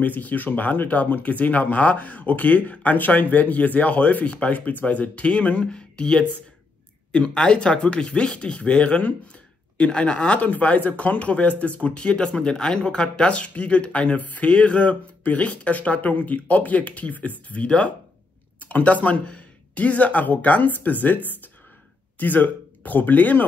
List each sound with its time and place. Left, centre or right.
0.0 s speech: left
14.5 s speech: left
22.2 s speech: left